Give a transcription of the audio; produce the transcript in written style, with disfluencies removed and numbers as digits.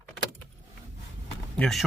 Якщо